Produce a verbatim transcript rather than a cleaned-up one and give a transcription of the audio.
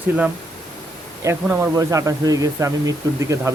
ছিলাম, এখন আমার বয়স আঠাশ হয়ে গেছে, আমি মৃত্যুর দিকে ধাবিত।